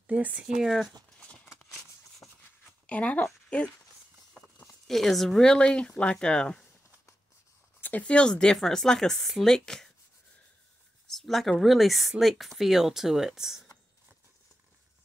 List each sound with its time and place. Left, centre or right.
0.0 s speech: centre
0.6 s speech: centre
1.2 s a sound: centre
2.2 s shuffle: left
2.9 s speech: centre
4.8 s speech: centre
7.8 s speech: centre
11.1 s a sound: centre
11.6 s speech: centre